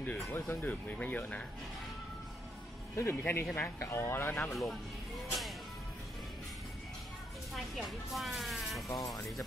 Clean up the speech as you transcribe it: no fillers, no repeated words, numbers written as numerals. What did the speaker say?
ดื่มเฮ้ยเครื่องดื่มมีไม่เยอะนะ เครื่องดื่มมีแค่นี้ใช่ไหมกับอ๋อแล้วก็น้ำอัดลม ด้วย กินชาเขียวดีกว่า แล้วก็อันนี้จะ